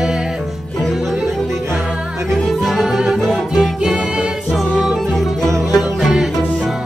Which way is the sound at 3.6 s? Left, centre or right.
Centre.